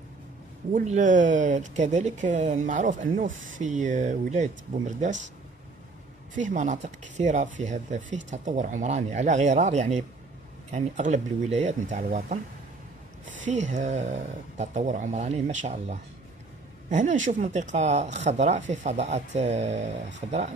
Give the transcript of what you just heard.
وكذلك المعروف أنه في ولاية بومرداس فيه مناطق كثيرة في هذا، فيه تطور عمراني على غرار يعني أغلب الولايات نتاع الوطن فيه تطور عمراني ما شاء الله. هنا نشوف منطقة خضراء فيه فضاءات خضراء.